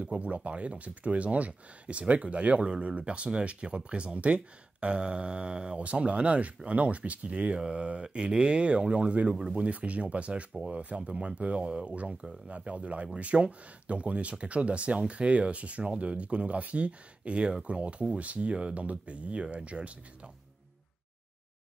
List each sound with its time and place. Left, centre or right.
0.0 s speech: right
9.3 s speech: centre
9.6 s speech: right